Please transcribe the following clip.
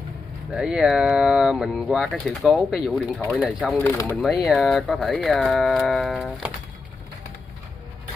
Để mình qua cái sự cố cái vụ điện thoại này xong đi rồi mình mới có thể.